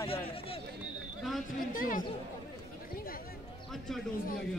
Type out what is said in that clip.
बेहतरीन शॉट, अच्छा डोज दिया गया।